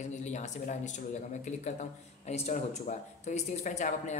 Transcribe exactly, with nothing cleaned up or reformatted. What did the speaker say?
यहाँ से मेरा इंस्टॉल हो जाएगा। मैं क्लिक करता हूँ, इंस्टॉल हो चुका है। तो इस तरीके से फ्रेंड्स आप अपने।